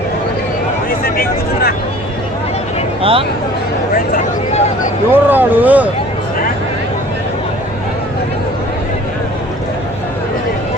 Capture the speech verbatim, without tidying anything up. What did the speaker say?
ఎవరు రాడు?